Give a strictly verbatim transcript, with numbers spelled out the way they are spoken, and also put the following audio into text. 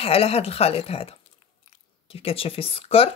على هذا الخليط هذا. كيف كتشوفي السكر.